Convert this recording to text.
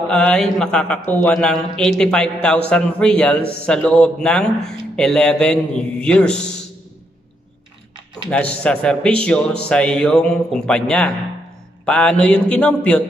Ay makakakuha ng 85,000 riyals sa loob ng 11 years na sa serbisyo sa iyong kumpanya. Paano yun kinompute?